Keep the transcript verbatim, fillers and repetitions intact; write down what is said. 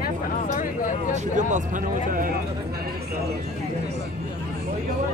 Sorry, guys. Allah subhanahu wa ta'ala.